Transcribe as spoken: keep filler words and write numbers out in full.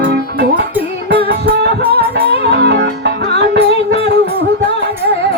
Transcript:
Medina শহরে আমেনার উদরে।